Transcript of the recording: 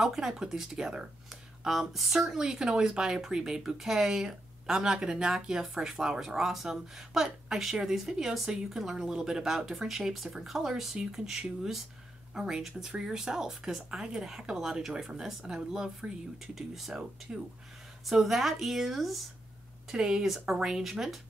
How can I put these together? Certainly you can always buy a pre-made bouquet. I'm not going to knock you. Fresh flowers are awesome. But I share these videos so you can learn a little bit about different shapes, different colors, so you can choose arrangements for yourself, because I get a heck of a lot of joy from this, and I would love for you to do so too. So that is today's arrangement.